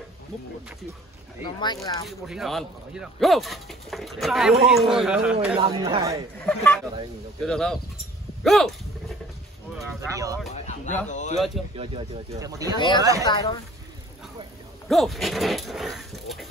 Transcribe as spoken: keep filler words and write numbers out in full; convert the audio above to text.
Nó mạnh là một Ngon. Go. Ôi ôi năm này. Chưa được đâu. Go. Chưa chưa chưa chưa chưa chưa. Một tí nữa. Tài thôi. Go.